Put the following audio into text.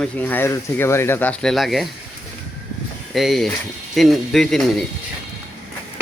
High road থেকে বাড়িটাতে আসলে লাগে এই 2-3 মিনিট।